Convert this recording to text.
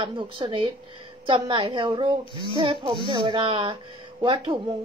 ทุกชนิด จำหน่ายเทวรูปเทพพรหมเทวดา วัตถุมง